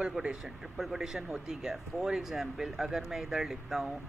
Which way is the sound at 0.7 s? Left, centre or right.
Centre.